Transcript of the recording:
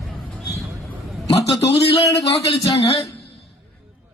மற்ற தொகுதியெல்லாம் எனக்கு வாக்களிச்சாங்க.